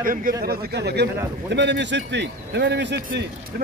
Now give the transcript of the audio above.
قم قم ترزق الله قم. 860 860.